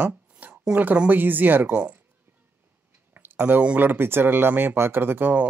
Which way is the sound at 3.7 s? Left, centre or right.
Right.